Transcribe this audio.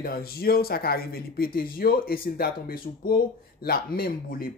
Nan zye w, sa ka rive li pete zye w, e si l ta tonbe sou po w, l ap menm boule.